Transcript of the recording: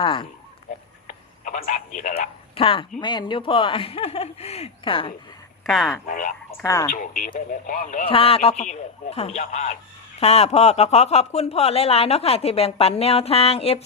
ถ้ามันอัดอยู่แล้วล่ะ ค่ะ แม่นอยู่พ่อ ค่ะ ค่ะ นั่นล่ะ ค่ะ โชคดีเด้อแม่พ้องเด้อ ค่ะ ก็ ค่ะ อย่าพลาด ค่ะพ่อก็ขอขอบคุณพ่อหลายๆเนาะค่ะ ที่แบ่งปันแนวทาง